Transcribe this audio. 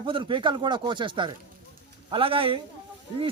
పొద్దున పీకలు కూడా కోసేస్తారు. అలాగే ఈ.